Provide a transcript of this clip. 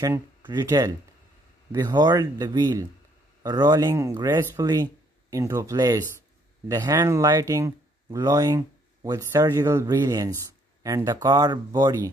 To detail. Behold the wheel rolling gracefully into place, the hand lighting glowing with surgical brilliance, and the carved body.